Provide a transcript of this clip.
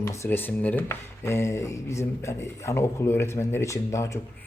Resimlerin bizim yani anaokulu öğretmenleri için daha çok.